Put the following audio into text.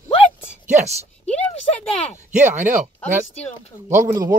What? Yes. You never said that. Yeah, I know. I'm gonna steal them from you. Welcome to the